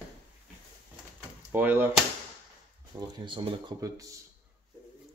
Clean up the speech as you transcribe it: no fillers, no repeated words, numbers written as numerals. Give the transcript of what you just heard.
Boiler. We're looking at some of the cupboards.